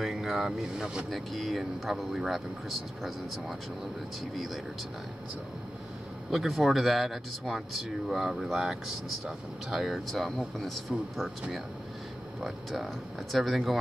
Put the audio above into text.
Meeting up with Nikki and probably wrapping Christmas presents and watching a little bit of TV later tonight. So looking forward to that. I just want to relax and stuff. I'm tired, so I'm hoping this food perks me up. But that's everything going